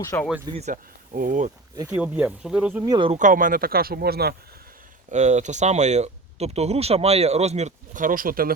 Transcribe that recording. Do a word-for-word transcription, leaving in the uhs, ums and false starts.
Груша, ось дивіться, о, от, який об'єм. Щоб ви розуміли, рука у мене така, що можна е, це саме. Тобто груша має розмір хорошого телефону.